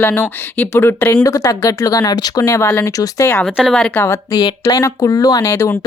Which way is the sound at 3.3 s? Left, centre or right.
Centre.